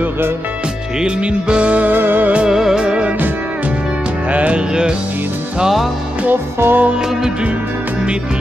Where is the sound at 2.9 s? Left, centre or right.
Right.